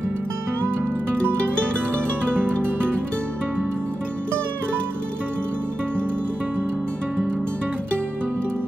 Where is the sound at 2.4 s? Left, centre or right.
Right.